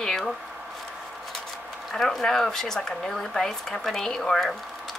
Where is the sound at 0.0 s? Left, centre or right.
Centre.